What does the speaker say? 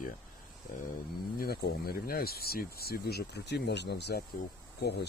Ні на кого не рівняюсь, всі дуже круті, можна взяти у когось.